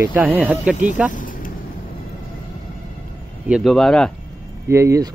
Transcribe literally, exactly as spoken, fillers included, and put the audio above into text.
बेटा है हथकटी का। ये दोबारा ये इस।